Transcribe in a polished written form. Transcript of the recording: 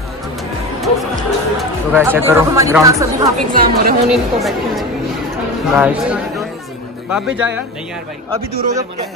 तो guys check करो ground. हमारी क्लास अभी वहाँ पे एग्जाम हो रहे हैं, होने को बैठे हुए हैं। गाइस बाबे जा यार। नहीं यार भाई अभी दूर हो गया।